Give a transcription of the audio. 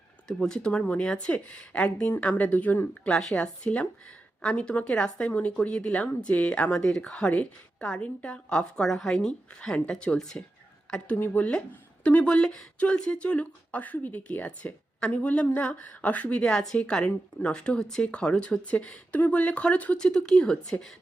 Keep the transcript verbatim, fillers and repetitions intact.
তো বলছে, তোমার মনে আছে একদিন আমরা দুজন ক্লাসে আসছিলাম, আমি তোমাকে রাস্তায় মনে করিয়ে দিলাম যে আমাদের ঘরে কারেন্টটা অফ করা হয়নি, ফ্যানটা চলছে। আর তুমি বললে তুমি বললে চলছে চলুক, অসুবিধে কী আছে? আমি বললাম না, অসুবিধে আছে, কারেন্ট নষ্ট হচ্ছে, খরচ হচ্ছে। তুমি বললে খরচ হচ্ছে তো কি হচ্ছে?